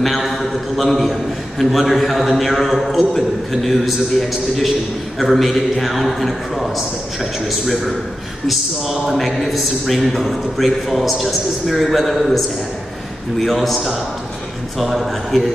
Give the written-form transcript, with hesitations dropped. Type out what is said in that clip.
Mouth of the Columbia and wondered how the narrow, open canoes of the expedition ever made it down and across that treacherous river. We saw a magnificent rainbow at the Great Falls, just as Meriwether Lewis had, and we all stopped and thought about his